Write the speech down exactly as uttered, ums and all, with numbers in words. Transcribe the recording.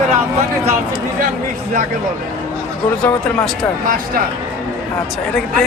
রাজধানী jersey Friesian mix যাকে বলে। গরু জগতের মাস্টার। মাস্টার। আচ্ছা, এটা কি?